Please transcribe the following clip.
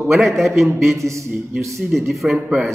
When I type in BTC, you see the different pairs.